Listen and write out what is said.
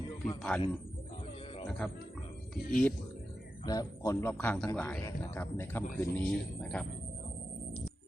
พี่พันธ์ นะครับ พี่อีท และคนรอบข้างทั้งหลายนะครับ ในค่ำคืนนี้นะครับ